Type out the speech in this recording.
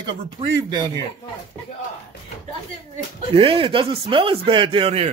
A reprieve down here. Oh my God. Does it really? Yeah, it doesn't smell as bad down here.